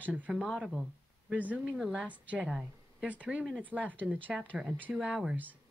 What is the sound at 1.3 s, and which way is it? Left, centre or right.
Speech, centre.